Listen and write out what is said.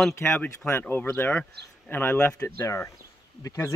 One cabbage plant over there, and I left it there because